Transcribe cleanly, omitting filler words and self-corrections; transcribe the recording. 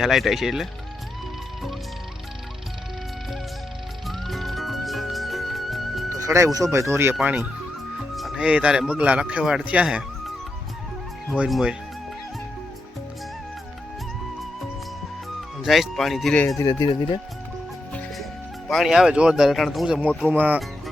Light આવી છે એટલે. તો સડાયું છો ભાઈ ધોરીએ પાણી, અને એ તારે બગલા રખેવાડ થયા હે મોર મોર. જાય પાણી ધીરે ધીરે ધીરે ધીરે પાણી આવે જોરદાર. અટાણે તો શું છે, મોટરુમાં.